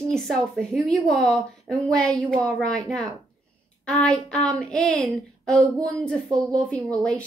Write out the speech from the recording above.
Yourself for who you are and where you are right now. I am in a wonderful, loving relationship.